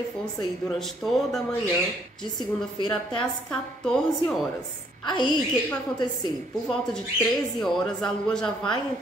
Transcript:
Força aí durante toda a manhã de segunda-feira até as 14 horas. Aí, o que que vai acontecer? Por volta de 13 horas, a lua já vai